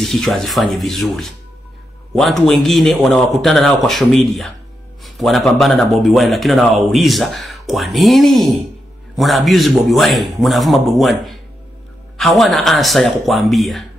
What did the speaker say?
Kichwa hazifanye vizuri. Watu wengine wanawakutana nao kwa social media wanapambana na Bobi Wine, lakini wanawauliza kwa nini mna abuse Bobi Wine, mnavuma Bobi Wine, hawana answer ya kukwambia.